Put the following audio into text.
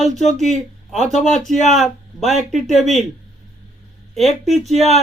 চৌকি অথবা চেয়ার বা একটি টেবিল। একটি চেয়ার।